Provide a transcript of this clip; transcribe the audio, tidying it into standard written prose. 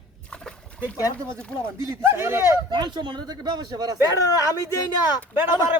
দেখেন। বাজে বাজে পোলাপান দিলি দিছে। মান সম্মানের একটা ব্যবসা স্যাপার আছে। বেড়া আমি দেই না, বেড়া বারে।